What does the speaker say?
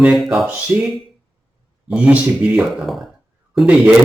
값이 21이었단 말이야. 근데 얘.